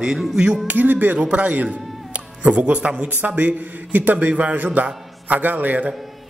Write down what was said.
E o que liberou para ele. Eu vou gostar muito de saber e também vai ajudar a galera.